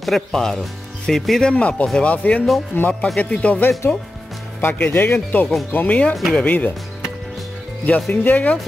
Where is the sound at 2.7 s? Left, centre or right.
Left.